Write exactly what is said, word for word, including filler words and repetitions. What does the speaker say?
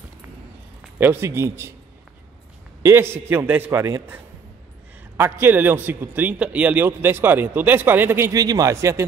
É o seguinte, esse aqui é um dez quarenta, aquele ali é um cinco trinta e ali é outro dez quarenta. O dez quarenta que a gente vende mais, certo?